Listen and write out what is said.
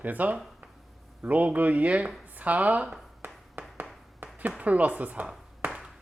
그래서 로그 2에 4 t 플러스 4.